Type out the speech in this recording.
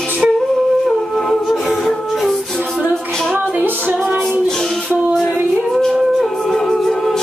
True. Look how they shine for you.